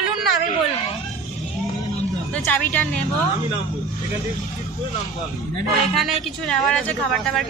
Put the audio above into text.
বলুন না, আমি বলবো। তো চাবিটা নেব। তো এখানে কিছু নেওয়ার আছে, খাবার টাবার।